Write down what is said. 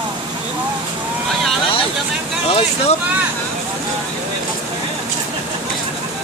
Rồi, stop.